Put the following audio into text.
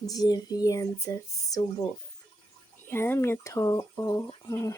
900 subów. Ja mnie to. O.